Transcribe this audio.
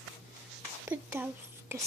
Putauskas.